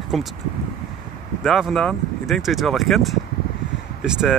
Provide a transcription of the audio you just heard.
Komt daar vandaan. Ik denk dat je het wel herkent. Is de